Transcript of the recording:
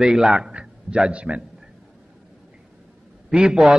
They lack judgment. People